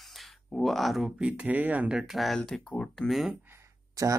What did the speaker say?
वो आरोपी थे, अंडर ट्रायल थे कोर्ट में। 4।